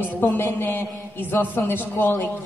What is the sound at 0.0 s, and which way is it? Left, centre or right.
A man's voice, left.